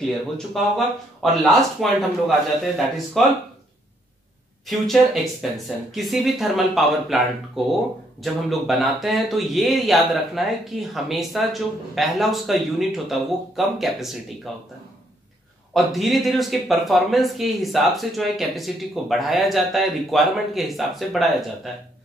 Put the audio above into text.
Clear हो चुका होगा। और लास्ट पॉइंट हम लोग आ जाते हैं, that is called future expansion. किसी भी thermal power plant को जब हम लोग बनाते हैं तो ये याद रखना है कि हमेशा जो पहला उसका यूनिट होता है वो कम कैपेसिटी का होता है और धीरे धीरे उसके परफॉर्मेंस के हिसाब से जो है कैपेसिटी को बढ़ाया जाता है, रिक्वायरमेंट के हिसाब से बढ़ाया जाता है।